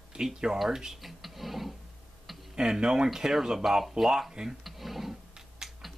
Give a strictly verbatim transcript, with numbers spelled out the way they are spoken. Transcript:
Eight yards. And no one cares about blocking.